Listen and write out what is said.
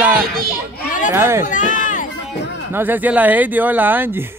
No sé si es la Heidi o la Angie.